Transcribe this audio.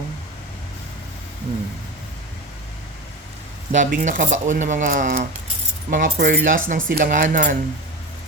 Dabing nakabaon na mga perlas ng silanganan.